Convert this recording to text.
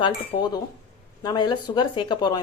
Salt போதும். நம்ம இதில் சுகர் சேர்க்க போகிறோம்.